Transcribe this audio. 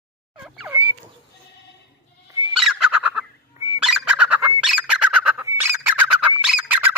(no speech)